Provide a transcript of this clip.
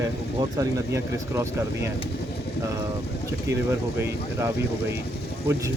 ہے، اوہ بہت ساری ندیاں کرس کراس کردیاں۔ چکی ریور ہو گئی، راوی ہو گئی، اجھ۔